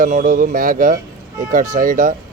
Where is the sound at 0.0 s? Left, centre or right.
Right.